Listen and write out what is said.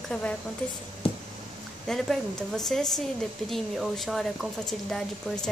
Vai acontecer. Primeira pergunta: você se deprime ou chora com facilidade por